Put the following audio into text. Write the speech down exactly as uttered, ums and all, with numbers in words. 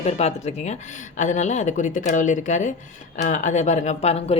பேர் பார்த்துட்ருக்கீங்க. அதனால் அது குறித்து கடவுள் இருக்கார். அதை பாருங்கள், பணம் குறி.